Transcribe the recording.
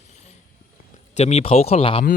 จะมีเผาข้าวหลาม